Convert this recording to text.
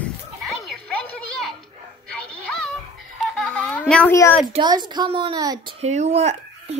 And I'm your friend to the end. Heidi ho! Now he does come on a two.